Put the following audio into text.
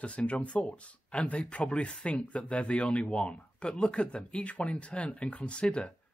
Syndrome thoughts. And they probably think that they're the only one. But look at them, each one in turn, and consider,